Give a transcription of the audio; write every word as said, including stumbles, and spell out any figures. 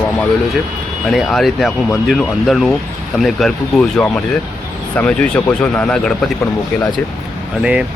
કરવામાં આવેલું છે અને આ રીતને આખું મંદિરનું અંદરનું તમને ગર્ભગૃહ જોવા મળે છે. સામે જોઈ શકો છો, નાના ગણપતિ પણ મૂકેલા છે અને.